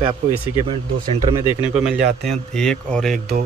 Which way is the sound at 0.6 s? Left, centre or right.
Centre.